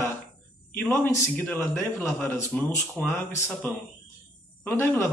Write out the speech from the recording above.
E logo em seguida ela deve lavar as mãos com água e sabão. Ela deve lavar